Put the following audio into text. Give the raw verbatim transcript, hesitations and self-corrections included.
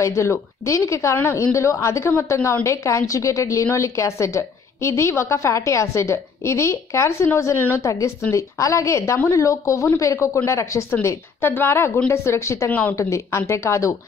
వైద్యులు. దీనికి కారణం ఇందులో అధిక మొత్తంగా ఉండే conjugated linoleic acid. ఇది ఒక ఫ్యాటీ యాసిడ్. ఇది కార్సినోజన్లను తగ్గిస్తుంది. అలాగే ధమనుల్లో కొవ్వును పేరుకోకుండా రక్షిస్తుంది. తద్వారా గుండె సురక్షితంగా ఉంటుంది. అంతేకాదు,